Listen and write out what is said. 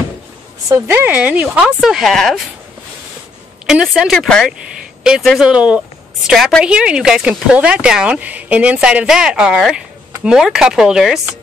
So then you also have, in the center part, there's a little strap right here, and you guys can pull that down, and inside of that are more cup holders.